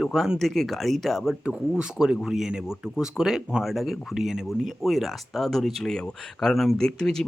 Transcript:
ওখান থেকে গাড়িটা আবার টুকুস করে ঘুরিয়ে নেব, টুকুস করে ঘোড়াটাকে ঘুরিয়ে নেব, নিয়ে ওই রাস্তা ধরে চলে যাব। কারণ আমি দেখতে পেয়েছি।